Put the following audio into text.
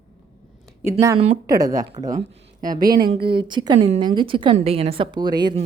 ಇದು ನಾನು ಮುಟ್ಟಡದಾಕಡು. ಬೇಣಂಗೆ chicken ಇನ್ನಂಗೆ chicken ಇങ്ങനെ ಸಪೂರ.